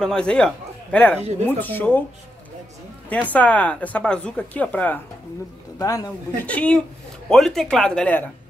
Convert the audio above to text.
Pra nós aí, ó. Galera, muito show. Tem essa bazuca aqui, ó, pra dar, né, um bonitinho. Olha o teclado, galera.